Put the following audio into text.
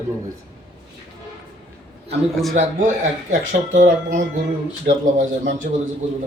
Develop হয়েছে। আমি গরু রাখবো, এক সপ্তাহ রাখবো, আমার গরু ডেভেলপ হয়ে যায়। মানুষে বলে যে গরুগুলো।